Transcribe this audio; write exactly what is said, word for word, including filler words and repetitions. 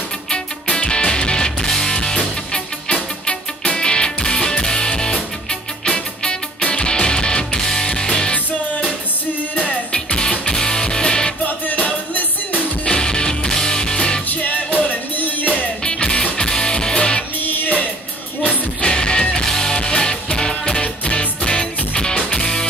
In the sun, in the city. Never thought that I would listen to you. Didn't get what I needed. What I needed was to figure it out like a fire in the distance.